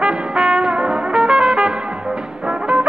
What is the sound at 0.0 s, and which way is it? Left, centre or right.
Music, right.